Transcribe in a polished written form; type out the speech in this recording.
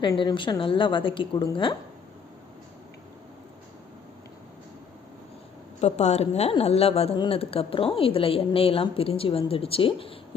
2 நிமிஷம் நல்லா வதக்கி கொடுங்க. இப்போ பாருங்கள், நல்லா வதங்கினதுக்கப்புறம் இதில் எண்ணெயெல்லாம் பிரிஞ்சு வந்துடுச்சு.